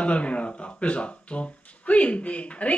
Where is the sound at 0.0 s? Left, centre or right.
Left.